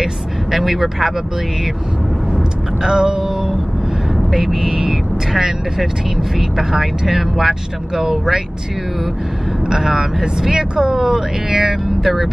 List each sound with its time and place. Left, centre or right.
0.0 s vehicle: centre
2.8 s vehicle: right
4.3 s speech: centre
9.7 s speech: centre